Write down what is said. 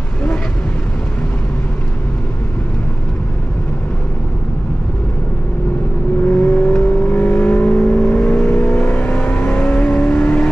(no speech)